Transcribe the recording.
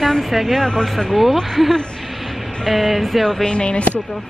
שם סגר, הכל סגור. זהו, והנה סופר.